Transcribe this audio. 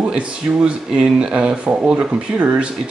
It's used in for older computers. It